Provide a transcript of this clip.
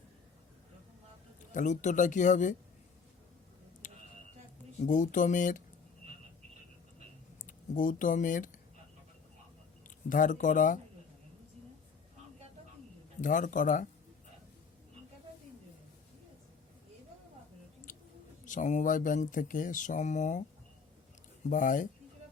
তাহলে উত্তরটা কি হবে? গৌতমের ধার করা সমবায় ব্যাংক থেকে, সমবায়।